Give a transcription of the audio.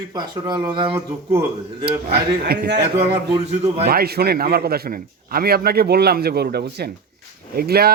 500 টাকা লস আমার দুঃখ হবে যে ভাই এত আমার পরিচিত ভাই। ভাই শোনেন, আমার কথা শোনেন, আমি আপনাকে বললাম যে গরুটা বুঝছেন এগুলা।